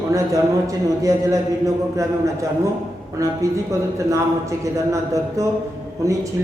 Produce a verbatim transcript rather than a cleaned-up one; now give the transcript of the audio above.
ওনার জন্ম হচ্ছে নদিয়া জেলার বীরনগর গ্রামে ওনার জন্ম। ওনার পিতৃ প্রদত্ত নাম হচ্ছে কেদারনাথ দত্ত। উনি ছিলেন।